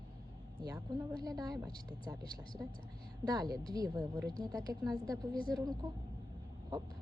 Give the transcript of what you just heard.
Як воно виглядає? Бачите, ця пішла сюди, ця. Далі дві виворотні, так як в нас йде по візерунку. Оп.